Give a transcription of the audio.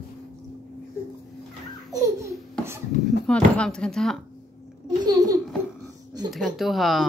Akkuma tafaa tikantaa tikantuuha.